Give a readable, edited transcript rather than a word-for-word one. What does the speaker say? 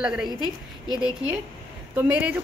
लग रही थी। ये देखिए, तो मेरे जो